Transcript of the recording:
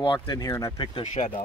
Walked in here and I picked their shed up.